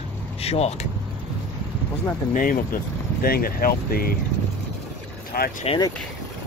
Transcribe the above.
Shark. Wasn't that the name of the thing that helped the Titanic?